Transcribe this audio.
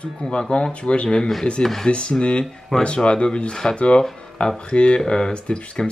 Tout convaincant, tu vois, j'ai même essayé de dessiner sur Adobe Illustrator. Après, c'était plus comme